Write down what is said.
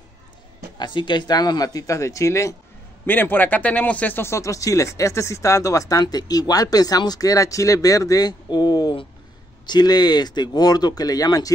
Así que ahí están las matitas de chile. Miren, por acá tenemos estos otros chiles. Este sí está dando bastante. Igual pensamos que era chile verde o chile gordo, que le llaman chile.